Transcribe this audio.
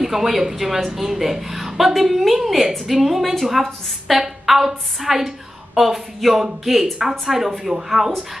You can wear your pajamas in there. But the moment you have to step outside of your gate, outside of your house,